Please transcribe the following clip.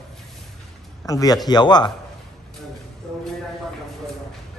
Ăn Việt Hiếu à?